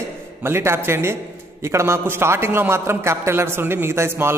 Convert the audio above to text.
మళ్ళీ ట్యాప్ చేయండి. ఇక్కడ మాకు స్టార్టింగ్లో మాత్రం క్యాపిటల్ లెటర్స్ ఉండి మిగతా స్మాల్.